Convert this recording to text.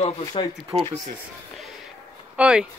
For safety purposes. Oi.